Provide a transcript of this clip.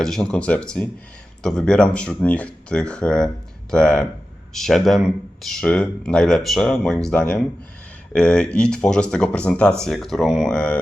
Kilkadziesiąt koncepcji, to wybieram wśród nich te 7, 3 najlepsze moim zdaniem i tworzę z tego prezentację, którą